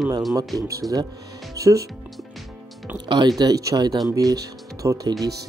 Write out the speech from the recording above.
Məlumat deyim sizə. Siz ayda, 2 aydan bir tort eləyirsiniz.